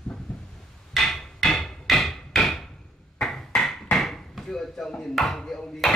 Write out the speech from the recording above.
Chưa trong miền Nam thì ông đi.